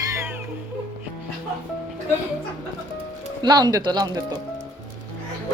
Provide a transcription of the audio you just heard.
लावून देतो, लावून देतो.